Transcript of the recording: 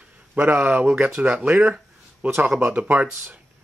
But we'll get to that later. We'll talk about the parts.